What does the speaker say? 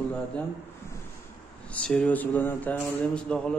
Ularni ham servisi bilan ham ta'minlaymiz, xudo xohlasa.